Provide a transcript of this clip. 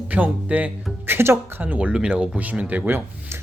평대 쾌적한 원룸이라고 보시면 되고요.